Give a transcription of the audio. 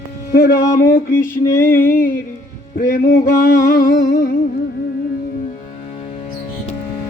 রামকৃষ্ণের প্রেম গান।